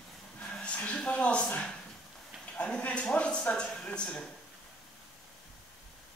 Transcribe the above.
Скажи, пожалуйста, а медведь может стать рыцарем?